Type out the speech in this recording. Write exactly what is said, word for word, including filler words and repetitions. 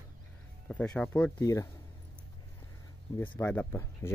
Pra fechar a porteira. Vamos ver se vai dar pra